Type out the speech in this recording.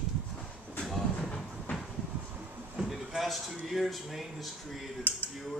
In the past 2 years, Maine has created fewer